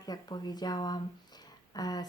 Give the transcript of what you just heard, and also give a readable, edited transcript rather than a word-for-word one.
Jak powiedziałam,